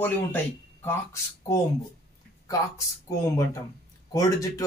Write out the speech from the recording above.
పోలి ఉంటాయి. Cox comb, Cox comb అంటాం. కోడి జుట్టు.